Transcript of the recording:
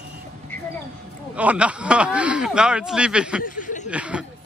Oh no! Now it's leaving. Yeah.